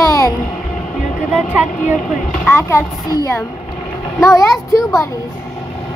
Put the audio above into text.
You're gonna attack the airplane. I can see him. No, he has two buddies.